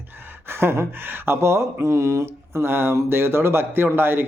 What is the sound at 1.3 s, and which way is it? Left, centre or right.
A man's voice, right.